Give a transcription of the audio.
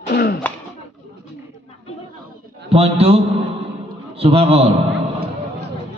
Point to Subhakar.